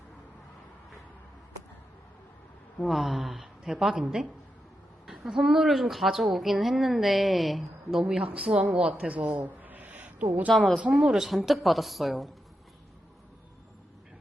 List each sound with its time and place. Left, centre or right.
2.8 s a woman's voice: centre
5.0 s a woman's voice: centre
8.0 s a woman's voice: centre
8.4 s a woman's voice: centre
10.5 s a woman's voice: centre
10.8 s a woman's voice: centre